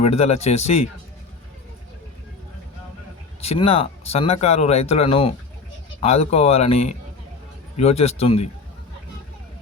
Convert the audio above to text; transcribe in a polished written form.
విడుదల చేసి చిన్న సన్నకారు రైతులను ఆదుకోవాలని యోచిస్తుంది.